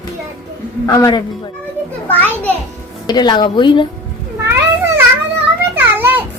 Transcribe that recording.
আমার happy birthday. বাইরে। এটা লাগাবোই না। বাইরে লাগাতে হবে তাহলে।